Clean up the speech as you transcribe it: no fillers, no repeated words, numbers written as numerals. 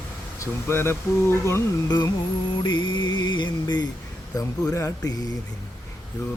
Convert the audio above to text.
ചുംബനപ്പൂ കൊണ്ട് മൂടി എന്റെ തമ്പുരാട്ടി നിൻ.